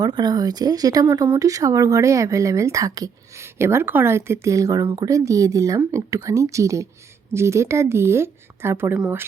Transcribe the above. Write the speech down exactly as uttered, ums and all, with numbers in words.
করা হয়েছে, সেটা মোটামুটি সবার ঘরে অ্যাভেলেবেল থাকে। এবার কড়াইতে তেল গরম করে দিয়ে দিলাম একটুখানি জিরে। জিরেটা দিয়ে তারপরে মশলা।